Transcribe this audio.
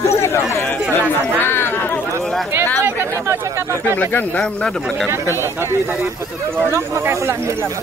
Tapi melegan, nah, ada melegan. Kan? Belum pakai kulat.